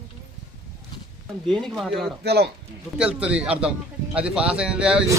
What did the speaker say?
దేనికి మాట్లాడం? తెలుస్తుంది అర్థం. అది పాస్ అయిందే ఇది.